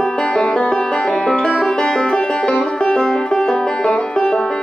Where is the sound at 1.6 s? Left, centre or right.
Centre.